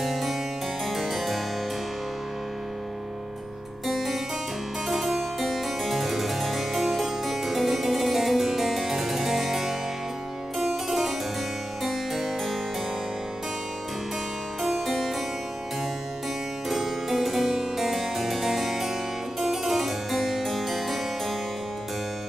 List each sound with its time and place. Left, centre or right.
0.0 s harpsichord: centre
0.8 s music: centre
3.8 s harpsichord: centre
14.6 s harpsichord: centre
16.6 s harpsichord: centre